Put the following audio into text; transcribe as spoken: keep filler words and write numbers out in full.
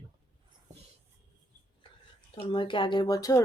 তন্ময়কে আগের বছর।